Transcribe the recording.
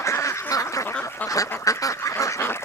(no speech)